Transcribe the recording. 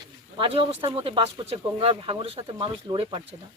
বাজে অবস্থার মধ্যে বাস করছে, গঙ্গার ভাঙনের সাথে মানুষ লড়ে পারছে না।